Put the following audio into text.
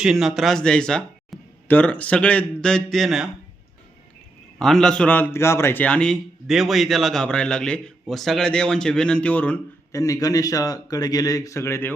ऋषींना त्रास द्यायचा, तर सगळे दैत्य ना अनलासुराला घाबरायचे आणि देवही त्याला घाबरायला लागले व सगळ्या देवांच्या विनंतीवरून त्यांनी गणेशाकडे गेले सगळे देव.